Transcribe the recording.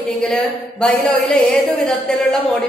മീറ്റിംഗില് ബൈലോയിലെ ഏത് വിധത്തിലുള്ള